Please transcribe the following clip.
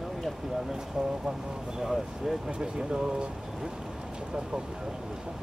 Y activarme solo cuando necesito estar focus.